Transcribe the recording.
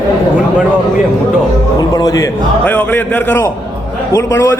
પુલ બનવો જોઈએ મોટો. પુલ બનવો જોઈએ. ભાઈ, ઓગળી અધ્ધર કરો. પુલ બનવો.